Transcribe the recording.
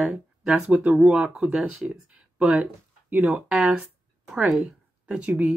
That's what the Ruach Qodesh is. But, you know, ask, pray that you be